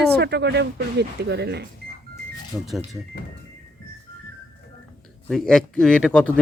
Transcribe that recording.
ছোট করে উপর ভিত্তি করে নেয়। আচ্ছা আচ্ছা, এটা কতদিন?